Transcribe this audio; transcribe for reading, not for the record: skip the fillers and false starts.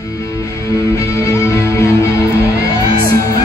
(no speech)